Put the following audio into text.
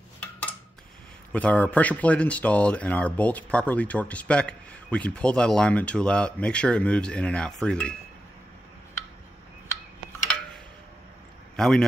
With our pressure plate installed and our bolts properly torqued to spec, we can pull that alignment tool out, make sure it moves in and out freely. Now we know